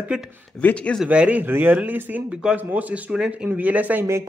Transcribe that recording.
Which is very rarely seen because most students in VLSI make.